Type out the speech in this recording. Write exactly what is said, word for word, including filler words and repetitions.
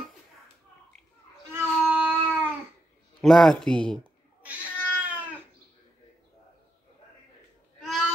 Mati.